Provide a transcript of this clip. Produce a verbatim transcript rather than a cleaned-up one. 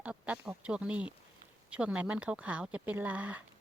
เอาตัดออกช่วงนี้ ช่วงไหนมันขาวๆจะเป็นลา